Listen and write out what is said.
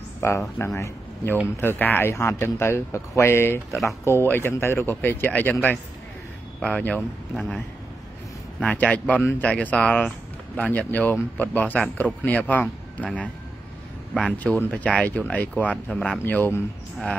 បើហ្នឹងហើយ ញោមធ្វើការអីហត់ចឹងទៅ ក៏ខ្វេទៅដោះគោអីចឹងទៅ ឬក៏ភេសជ្ជៈអីចឹងទៅ បើញោមហ្នឹងហើយណា ចែកបុណ្យចែកកុសលដល់ញាតិញោមពុទ្ធបរិស័ទគ្រប់គ្នាផងហ្នឹងហើយ បានជូនបច្ច័យជូនអីគាត់សម្រាប់ញោម។